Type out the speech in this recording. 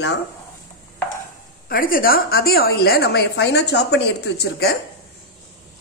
அடுத்ததான் அதே ஆயில்ல நம்ம ஃபைனா சாப் பண்ணி எடுத்து வச்சிருக்க.